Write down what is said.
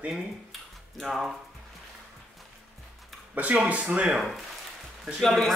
Thinny? No. But she gonna be slim. She gonna be